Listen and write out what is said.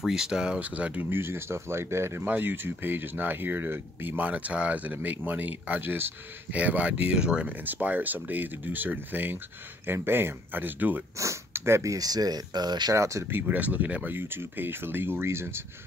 Freestyles, because I do music and stuff like that. And my YouTube page is not here to be monetized and to make money. I just have ideas or am inspired some days to do certain things, and bam, I just do it. That being said, shout out to the people that's looking at my YouTube page for legal reasons.